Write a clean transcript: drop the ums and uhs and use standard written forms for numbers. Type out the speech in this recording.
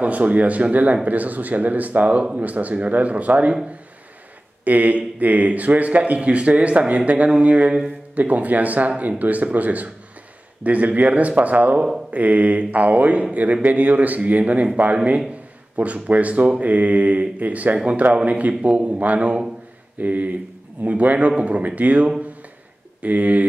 Consolidación de la empresa social del Estado Nuestra Señora del Rosario, de Suesca, y que ustedes también tengan un nivel de confianza en todo este proceso. Desde el viernes pasado a hoy he venido recibiendo en Empalme, por supuesto, se ha encontrado un equipo humano muy bueno, comprometido.